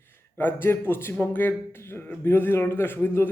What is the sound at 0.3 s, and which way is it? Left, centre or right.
A man's voice, left.